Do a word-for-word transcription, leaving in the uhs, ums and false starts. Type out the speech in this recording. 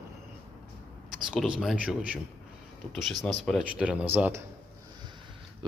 З ходозменшувачем. Тобто шістнадцять вперед, чотири назад.